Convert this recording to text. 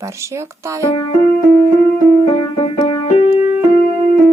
Першій октаві.